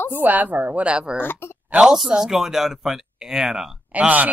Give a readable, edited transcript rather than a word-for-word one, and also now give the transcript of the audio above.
Whoever, whatever. Elsa's going down to find Anna. And